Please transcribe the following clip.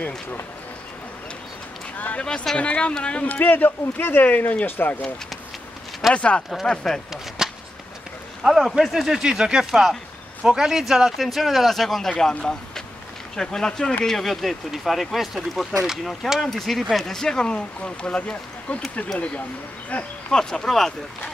Dentro. Basta una gamba, una gamba. Un piede in ogni ostacolo. Esatto, perfetto. Allora, questo esercizio che fa? Focalizza l'attenzione della seconda gamba. Cioè quell'azione che io vi ho detto di fare questo, di portare il ginocchio avanti, si ripete sia con quella con tutte e due le gambe. Forza, provate.